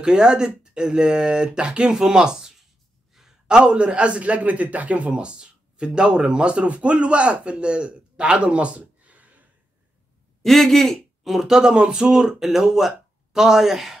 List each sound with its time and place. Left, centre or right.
0.0 s a man's voice: centre
3.1 s a sound: centre
3.4 s a man's voice: right
10.4 s speech: centre
11.2 s a man's voice: centre